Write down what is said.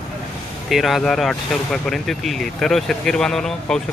13,800 रुपयापर्यंत विकलेली आहे. तर शेतकरी बांधवांनो, पाहू शकता.